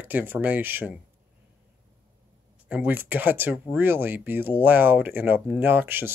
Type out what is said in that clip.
Information. And we've got to really be loud and obnoxious.